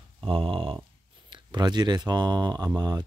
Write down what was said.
브라질에서 아마